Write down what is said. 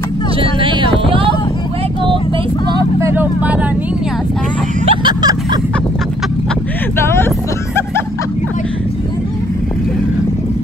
Janelle. Yo juego béisbol, pero para niñas. That was.